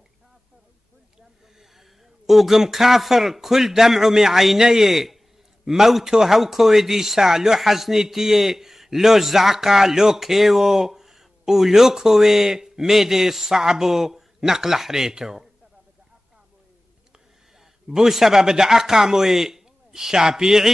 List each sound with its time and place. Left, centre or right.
2.2 s a man's voice: centre
17.8 s a man's voice: centre